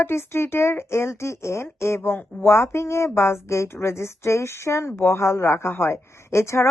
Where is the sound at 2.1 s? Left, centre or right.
Left.